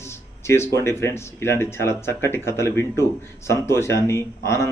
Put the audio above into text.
చేసుకోండి ఫ్రెండ్స్. ఇలాంటి చాలా చక్కటి కథలు వింటూ సంతోషాన్ని, ఆనందాన్ని.